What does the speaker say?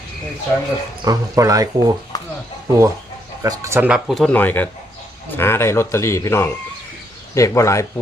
เลขสามก็ เอาบ่หลายคู่ ปูก็สำหรับผู้ทุนหน่อยก็หาได้ลอตเตอรี่พี่น้องเลขบ่หลายปู